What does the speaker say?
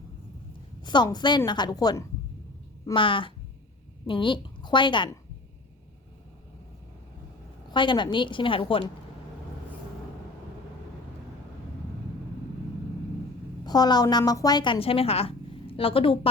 สองเส้นนะคะทุกคน มา อย่างนี้ไขว้กัน ไขว้กันแบบนี้ใช่ไหมคะทุกคน พอเรานำมาไขว้กันใช่ไหมคะ เราก็ดู